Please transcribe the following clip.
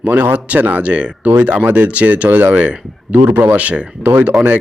মনে হচ্ছে না যে তৌহিদ আমাদের ছেড়ে চলে যাবে দূর প্রবাসে। তৌহিদ অনেক।